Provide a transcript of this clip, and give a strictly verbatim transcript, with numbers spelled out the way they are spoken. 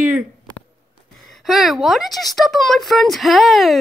Here. Hey, why did you step on my friend's head?